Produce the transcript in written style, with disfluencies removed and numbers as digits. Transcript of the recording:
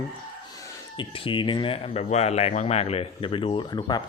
อีกทีนึงนะแบบว่าแรงมากๆเลย เดี๋ยวไปดูอานุภาพ